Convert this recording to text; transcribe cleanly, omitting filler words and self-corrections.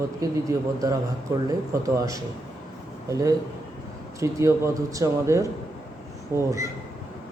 পদকে দ্বিতীয় পদ দ্বারা ভাগ করলে কত আসে? তাহলে তৃতীয় পদ হচ্ছে আমাদের 4।